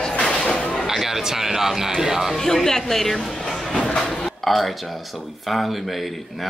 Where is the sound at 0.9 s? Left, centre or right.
Centre.